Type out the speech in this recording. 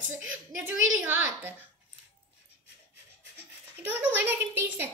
It's really hot. I don't know when I can taste it.